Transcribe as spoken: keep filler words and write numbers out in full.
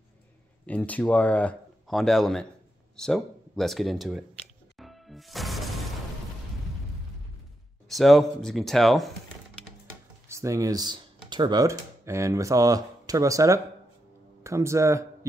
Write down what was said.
into our uh, Honda Element. So let's get into it. So as you can tell, this thing is turboed, and with all turbo setup comes a